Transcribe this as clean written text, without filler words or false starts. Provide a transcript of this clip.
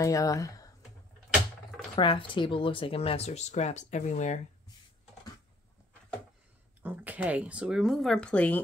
My craft table looks like a mess. There's scraps everywhere. Okay, so we remove our plate.